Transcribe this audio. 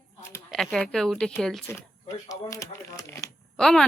একে একে উঠে খেলছে। ও মা।